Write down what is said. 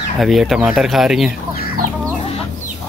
अभी ये टमाटर खा रही हैं।